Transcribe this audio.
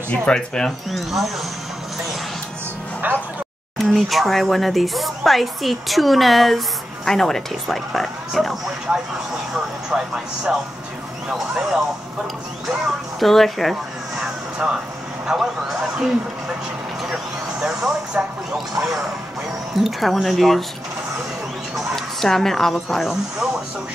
Deep fried Spam. Let me try one of these spicy tunas. I know what it tastes like, but you know. Delicious. Let me try one of these salmon avocado.